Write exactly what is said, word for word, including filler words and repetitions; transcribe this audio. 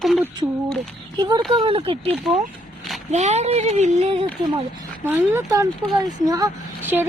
നോക്കുമ്പോ ചൂട്. ഇവിടേക്ക് അങ്ങനെ കിട്ടിയപ്പോ വേറൊരു വില്ലേജ് എത്തിയ മാതിരി നല്ല തണുപ്പ് ഗൈസ്. ഞാൻ ശരി.